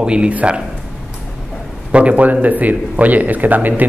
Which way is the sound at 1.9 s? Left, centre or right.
Right.